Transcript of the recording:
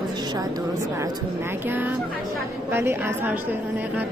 شاید درست براتون نگم، ولی از حراج تهران قبل.